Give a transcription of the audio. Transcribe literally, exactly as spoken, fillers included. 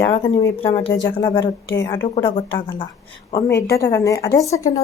ಯಾವಾಗ ನಿಮ್ಮಿಬ್ಬರ ಮಧ್ಯೆ ಜಗಳ ಬರುತ್ತೆ ಅದು ಕೂಡ ಗೊತ್ತಾಗಲ್ಲ. ಒಮ್ಮೆ ಇದ್ದ ಥರನೇ ಅದೇ ಸೆಕೆಂಡ್.